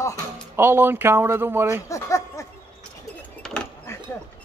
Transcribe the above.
All on camera, don't worry.